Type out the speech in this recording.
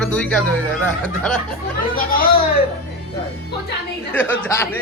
দুই কাজ হয়ে যায় না। জানে।